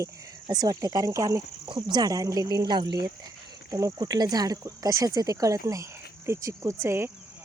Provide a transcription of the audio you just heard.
असं वाटतं, कारण की आम्ही खूप झाडं आणलेली आणि लावली आहेत, त्यामुळे कुठलं झाड कशाचं ते कळत नाही. ते चिक्कूचं आहे.